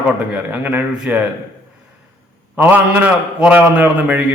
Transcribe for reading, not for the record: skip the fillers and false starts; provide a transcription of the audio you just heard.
കൊട്ടും കയറി. അങ്ങനെയാണ് വിഷയമായത്. അവ അങ്ങനെ കുറെ വന്ന് കിടന്ന് മെഴുകി.